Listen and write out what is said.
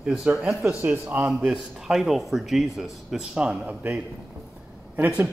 is their emphasis on this title for Jesus, the Son of David. And it's